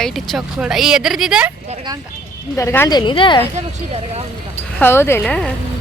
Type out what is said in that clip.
White Chowk ಈ ಎದ್ರದಿದ ದರ್ಗಾಂದೇನಿದ? ಹೌದೇನ?